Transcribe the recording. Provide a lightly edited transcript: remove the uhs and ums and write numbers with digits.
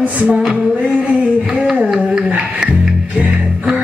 My lady here. Get.